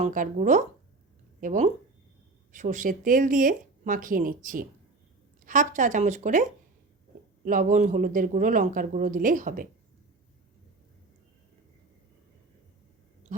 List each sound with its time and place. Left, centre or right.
0.0 s speech: right